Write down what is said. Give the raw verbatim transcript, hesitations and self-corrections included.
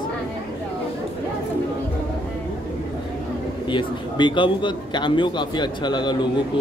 And uh, yeah, so I'm gonna meet her and yes, Bekaboo का cameo काफ़ी अच्छा लगा लोगों को।